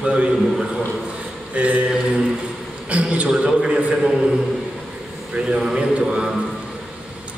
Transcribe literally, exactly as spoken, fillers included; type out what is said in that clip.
Pueda vivir un poco mejor. Eh, y sobre todo quería hacer un pequeño llamamiento a,